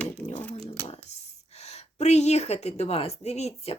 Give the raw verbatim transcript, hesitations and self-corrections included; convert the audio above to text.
Від нього на вас. Приїхати до вас, дивіться,